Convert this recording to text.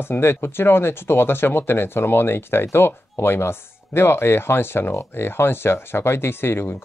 すんで、こちらはね、ちょっと私は持ってね、そのままね、行きたいと思います。では、反社社会的勢力に。